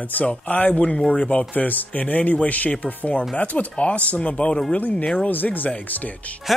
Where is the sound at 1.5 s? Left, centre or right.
Left.